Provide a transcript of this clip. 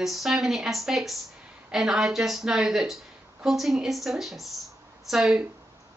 There's so many aspects, and I just know that quilting is delicious. So.